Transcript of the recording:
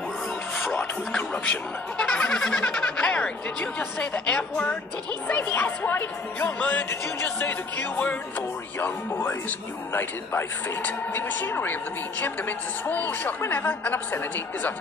World fraught with corruption. Eric, did you just say the F word? Did he say the S word? Young man, did you just say the Q word? Four young boys united by fate. The machinery of the V-chip emits a small shock whenever an obscenity is uttered.